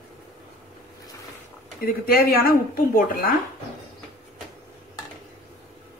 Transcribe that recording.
இதுக்கு தேவையான உப்பும் போட்டுடலாம்.